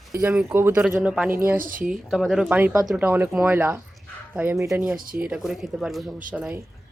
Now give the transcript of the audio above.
এই যে আমি কবুতরের জন্য পানি নিয়ে আসছি। তো আমাদের ওই পানির পাত্রটা অনেক ময়লা, তাই আমি এটা নিয়ে আসছি, এটা করে খেতে পারবো, সমস্যা নাই।